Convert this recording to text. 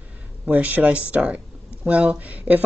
Where should I start? Well, if